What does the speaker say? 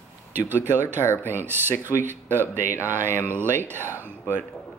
Duplicolor tire paint, 6-week update. I am late, but